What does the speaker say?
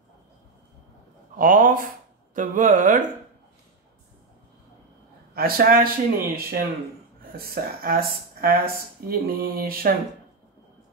Of the word assassination. Assassination.